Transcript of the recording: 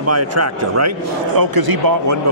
Buy a tractor, right? Oh, because he bought one.